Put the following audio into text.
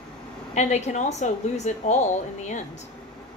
And they can also lose it all in the end.